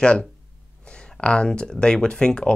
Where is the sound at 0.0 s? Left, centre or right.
Left.